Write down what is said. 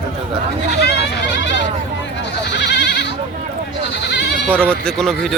পরবর্তীতে কোনো ভিডিও।